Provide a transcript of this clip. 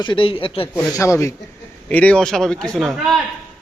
এটাই অ্যাট্রাক্ট করে, স্বাভাবিক, এটাই অস্বাভাবিক কিছু না।